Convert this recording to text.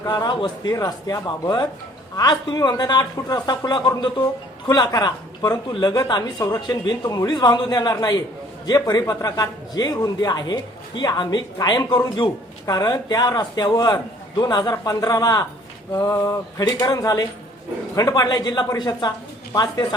कारा वस्ती रस्त्याबाबत आज तुम्ही म्हणता ना 8 फूट रस्ता खुला करून देतो, खुला करा, परंतु लगत आम्ही संरक्षण भिंत मुळीच बांधून देणार नाही. जे परिपत्रकात जे रुंदी आहे ती आम्ही कायम करून घेऊ, कारण त्या रस्त्यावर 2015ला खडीकरण झाले, फंड पाडलाय जिल्हा परिषदचा 5 ते.